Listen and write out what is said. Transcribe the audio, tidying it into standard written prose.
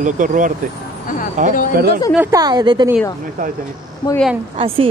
Doctor Roarte. Ajá, pero entonces no está detenido. No está detenido. Muy bien, así.